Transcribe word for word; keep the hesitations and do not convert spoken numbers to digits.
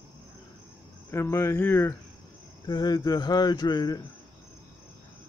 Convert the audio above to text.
And my hair that had dehydrated.